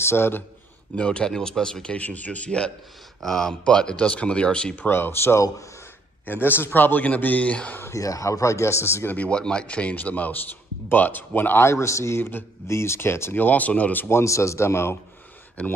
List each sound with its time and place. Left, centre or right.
0.0 s speech: left
0.9 s speech: left
3.2 s speech: centre
4.8 s a man's voice: left
7.9 s speech: left
9.2 s a man's voice: centre; by 11.6 s left
11.6 s speech: left
12.2 s speech: left
12.6 s speech: left
13.3 s a man's voice: left
14.0 s speech: left